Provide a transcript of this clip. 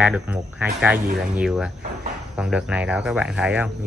Ra được một hai cây gì là nhiều à. Còn đợt này đó các bạn thấy không?